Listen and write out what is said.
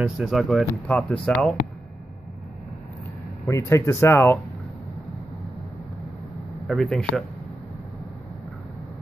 Instance, I'll go ahead and pop this out. When you take this out, everything shut.